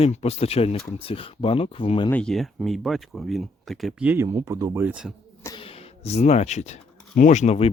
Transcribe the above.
Постачальником цих банок в мене є мій батько. Він таке п'є, йому подобається. Значить, можна вибрати.